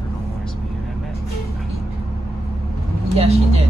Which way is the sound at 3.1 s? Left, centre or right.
Centre.